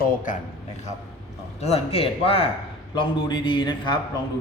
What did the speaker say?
กันนะครับจะสังเกตว่าลองดูดีๆนะครับ ลองดู